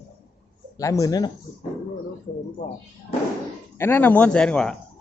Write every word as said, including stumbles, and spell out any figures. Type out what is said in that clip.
หลายหมื่นนะเนาะ ไอ้นั่นน่ะม้วนแสนกว่า